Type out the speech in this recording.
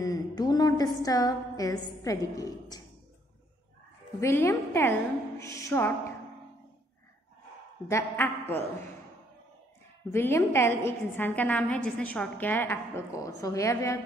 Do not disturb is predicate. William Tell shot the apple. William Tell एक इंसान का नाम है जिसने शॉट किया है एप्पल को। So here we are.